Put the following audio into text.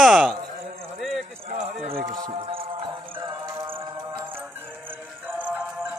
Hare Krishna. Hare Krishna.